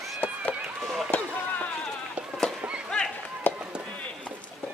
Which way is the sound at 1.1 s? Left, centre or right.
Left.